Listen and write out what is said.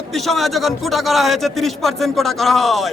সময় যখন কোটা করা হয়েছে 30% কোটা করা হয়।